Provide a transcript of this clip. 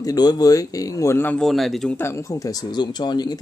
Thì đối với cái nguồn 5V này thì chúng ta cũng không thể sử dụng cho những cái.